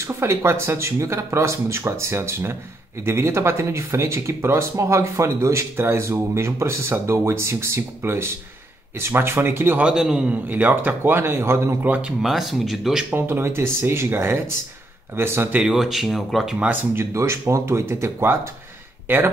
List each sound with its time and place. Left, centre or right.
0.0 s a man's voice: right
9.8 s a man's voice: centre
12.2 s speech: centre
13.1 s a man's voice: right
15.6 s speech: centre
16.9 s speech: right